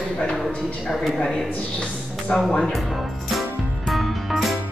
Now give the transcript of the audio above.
Everybody will teach everybody. It's just so wonderful.